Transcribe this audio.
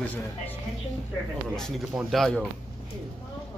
I'm gonna sneak up on Dio.